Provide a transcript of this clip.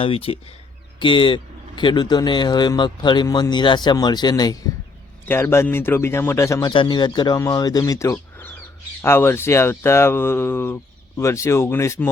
આવી છે કે ખેડૂતોને હવે મગફળીમાં નિરાશા મળશે નહીં. ત્યારબાદ મિત્રો, બીજા મોટા સમાચારની વાત કરવામાં આવે તો મિત્રો, આ વર્ષે આવતા વર્ષે 19મો.